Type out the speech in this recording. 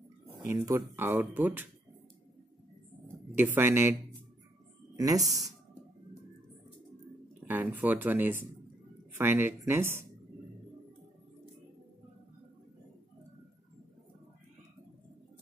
Input output definiteness, and fourth one is finiteness.